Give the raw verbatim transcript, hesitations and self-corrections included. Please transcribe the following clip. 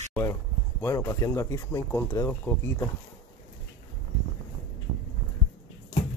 Bueno, bueno, paseando aquí me encontré dos coquitos.